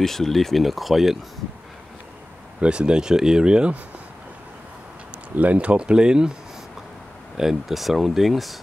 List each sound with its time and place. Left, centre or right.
0.0 s speech: centre
2.6 s speech: centre
5.3 s speech: right
7.3 s speech: centre